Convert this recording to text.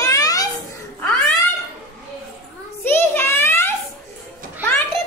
S R C H water.